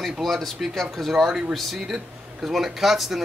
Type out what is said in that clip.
Any blood to speak of because it already receded. Because when it cuts, then